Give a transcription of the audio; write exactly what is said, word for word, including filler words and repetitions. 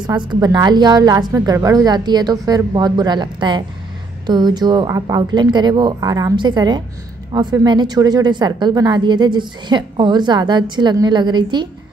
Mask बना लिया और लास्ट में गड़बड़ हो जाती है तो फिर बहुत बुरा लगता है। तो जो आप आउटलाइन करें वो आराम से करें। और फिर मैंने छोटे छोटे सर्कल बना दिए थे जिससे और ज़्यादा अच्छी लगने लग रही थी।